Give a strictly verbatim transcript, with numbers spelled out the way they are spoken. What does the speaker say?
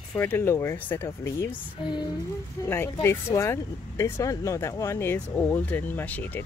For the lower set of leaves, Mm-hmm. like this one, this one, no, that one is old and macheted.